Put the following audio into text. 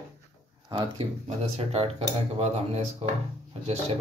हाथ की मदद से टाइट करने के बाद हमने इसको एडजस्टेबल।